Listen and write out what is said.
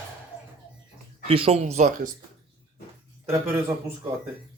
Пішов в захист. Треба перезапускати.